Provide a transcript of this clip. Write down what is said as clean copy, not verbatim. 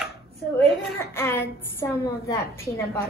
So we're gonna add some of that peanut butter.